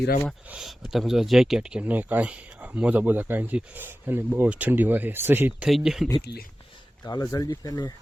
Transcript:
જીરામાં તમે જો જેકેટ કે નહીં કાંઈ મોજા બોજા કાંઈ નથી અને બહુ જ ઠંડી હોય, શહીદ થઈ જાય ને એટલે. તો હાલો જલ્દી છે ને.